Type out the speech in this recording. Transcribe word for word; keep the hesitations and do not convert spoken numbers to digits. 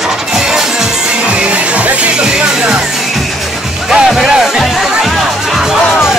Grábame, grábame.